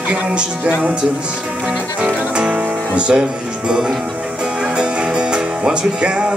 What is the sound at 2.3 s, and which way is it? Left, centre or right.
Music, right.